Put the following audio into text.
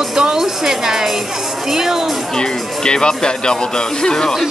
Dose and I still... You gave up that double dose too.